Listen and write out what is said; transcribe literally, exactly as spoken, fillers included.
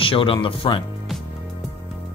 Showed on the front.